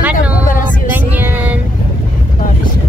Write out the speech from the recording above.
Manok, ganyan.